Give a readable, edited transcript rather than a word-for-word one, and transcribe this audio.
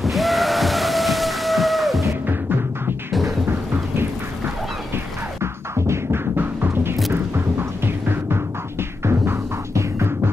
(no speech)